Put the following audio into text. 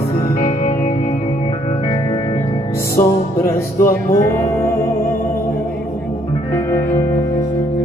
Sombras do amor.